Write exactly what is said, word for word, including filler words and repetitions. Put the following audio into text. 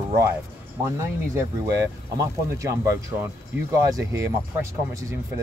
Arrive. My name is everywhere. I'm up on the Jumbotron. You guys are here. My press conference is in Philadelphia.